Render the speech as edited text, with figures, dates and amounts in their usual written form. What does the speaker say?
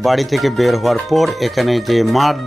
বাড়ি থেকে বের হওয়ার পর এখানে যে মাঠ।